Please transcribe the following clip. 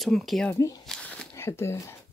توم كيابي واحد.